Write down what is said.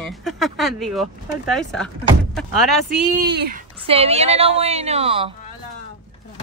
Digo, falta esa. Ahora sí, se viene lo bueno.